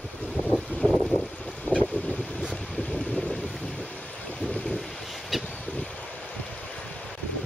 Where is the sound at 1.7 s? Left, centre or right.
Left.